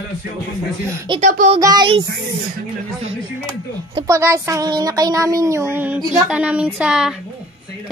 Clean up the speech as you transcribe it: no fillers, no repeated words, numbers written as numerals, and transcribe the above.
Ito po guys. Ito po guys, ang inakay namin yung kita namin sa.